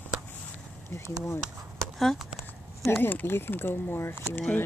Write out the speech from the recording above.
If you want. Huh? You can go more if you want.